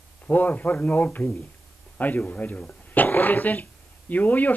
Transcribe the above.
Four for an old penny. I do, I do. But listen, you.